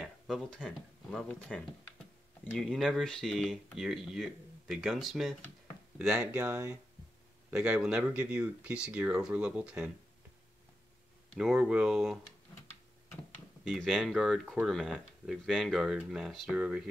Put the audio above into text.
Yeah, level 10. Level 10. You never see the gunsmith, that guy will never give you a piece of gear over level 10. Nor will the Vanguard quartermaster, the Vanguard master over here.